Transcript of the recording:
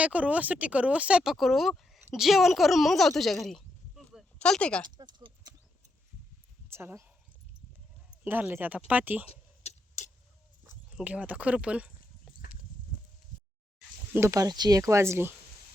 काय करू, सुट्टी करू, स्वयंपाक करू, जेवण करू, मग जाऊ तुझ्या घरी. चालते का? चला, धरले ते आता पाती घेऊ आता खुरपून. दुपारची 1 वाजली.